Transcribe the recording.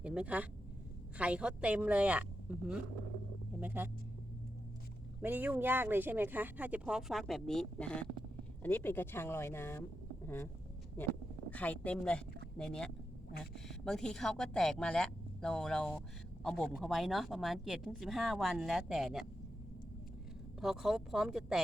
เห็นไหมคะ ไข่เขาเต็มเลยอ่ะ เห็นไหมคะ ไม่ได้ยุ่งยากเลยใช่ไหมคะ ถ้าจะเพาะฟักแบบนี้นะคะ อันนี้เป็นกระชังลอยน้ำนะคะเนี่ยไข่เต็มเลยในเนี้ยนะบางทีเขาก็แตกมาแล้ว เราเอาบ่มเขาไว้เนาะประมาณ7-15 วันแล้วแต่เนี่ย พอเขาพร้อมจะแต